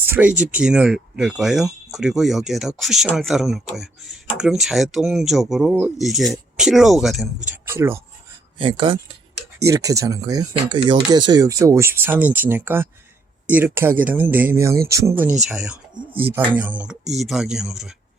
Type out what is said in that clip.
Storage bin을 넣을 거예요. 그리고 여기에다 쿠션을 따로 넣을 거예요. 그럼 자동적으로 이게 pillow가 되는 거죠. Pillow. 그러니까 이렇게 자는 거예요. 그러니까 여기에서 여기서 53인치니까 이렇게 하게 되면 4명이 충분히 자요. 이 방향으로, 이 방향으로.